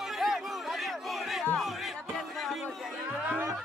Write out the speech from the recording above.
तबीयत खराब हो जाएगी।